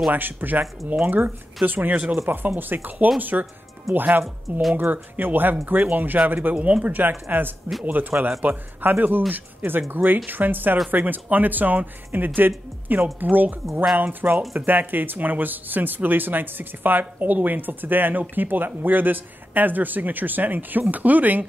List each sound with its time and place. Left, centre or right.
0.1 s speech: right
4.2 s speech: centre
4.7 s speech: right
6.5 s speech: right